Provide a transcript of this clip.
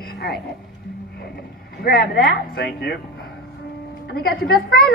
All right. Grab that. Thank you. And I got your best friend.